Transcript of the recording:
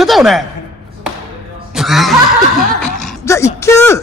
たよね。じゃあ一球。